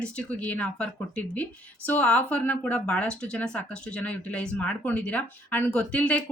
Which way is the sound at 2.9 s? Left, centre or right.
Centre.